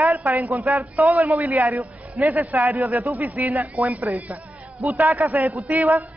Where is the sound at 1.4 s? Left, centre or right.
Right.